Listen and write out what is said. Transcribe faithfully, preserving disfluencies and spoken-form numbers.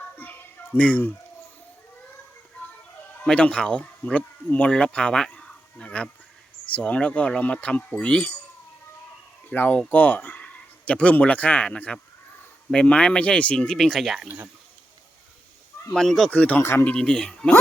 หนึ่ง ไม่ต้องเผาลดมลภาวะนะครับ สองแล้วก็เรามาทำปุ๋ย เราก็ จะเพิ่มมูลค่านะครับ ใบไม้ไม่ใช่สิ่งที่เป็นขยะนะครับ มันก็คือทองคำดีๆนี่มัน